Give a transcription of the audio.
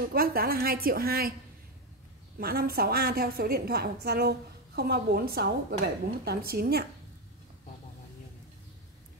Các bác giá là 2,2 triệu. Mã 56A theo số điện thoại hoặc Zalo 0346 774189 nhỉ. Bao nhiêu này?